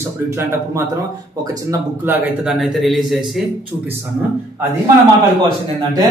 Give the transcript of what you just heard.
అప్పుడు ఇట్లాంటప్పుడు మాత్రం ఒక చిన్న బుక్ లాగా అయితే దాన్ని అయితే రిలీజ్ చేసి చూపిస్తాను. అది మనం మాట్లాడుకోవాల్సింది ఏంటంటే.